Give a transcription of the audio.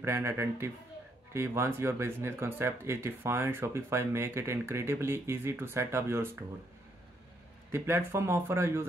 Brand identity. Once your business concept is defined, Shopify make it incredibly easy to set up your store. The platform offers a